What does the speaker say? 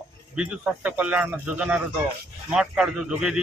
ବିଜୁ ସ୍ୱାସ୍ଥ୍ୟ କଲ୍ୟାଣ ଯୋଜନାର ଯେଉଁ ସ୍ମାର୍ଟ କାର୍ଡ଼ ଯେଉଁ ଯୋଗାଇ।